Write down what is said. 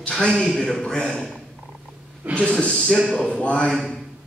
Tiny bit of bread, just a sip of wine.